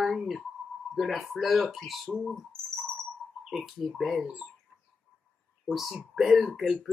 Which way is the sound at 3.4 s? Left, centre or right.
Centre.